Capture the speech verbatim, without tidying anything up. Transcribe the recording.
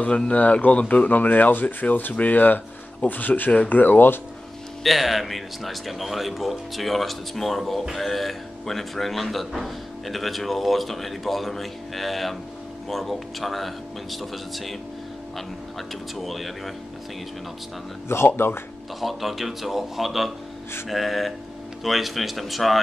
And uh, Golden Boot nominee, how's it feel to be uh, up for such a great award? Yeah, I mean, it's nice to get nominated, but to be honest, it's more about uh, winning for England, and individual awards don't really bother me. Uh, I'm more about trying to win stuff as a team, and I'd give it to Orly anyway. I think he's been outstanding. The hot dog. The hot dog, give it to hot dog. Uh, the way he's finished them tries.